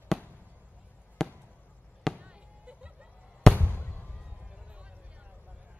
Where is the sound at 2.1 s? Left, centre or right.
Right.